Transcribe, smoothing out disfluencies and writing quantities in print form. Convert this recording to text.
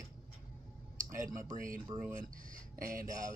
I had my brain brewing, and I